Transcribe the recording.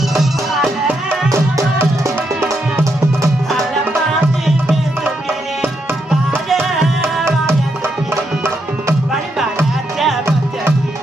அல பார்த்து பேசும் கிளி, வாழ வாழ கிளி, வழிபாடாற்ற பச்சை.